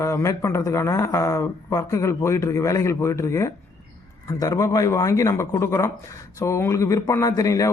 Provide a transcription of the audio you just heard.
Make பண்ணுறதுக்கான ஒர்க்குகள் போயிட்டுருக்கு, வேலைகள் போயிட்டுருக்கு. தர்பப்பாய் வாங்கி நம்ம கொடுக்குறோம். ஸோ உங்களுக்கு விருப்பம்னா தெரியும் இல்லையா?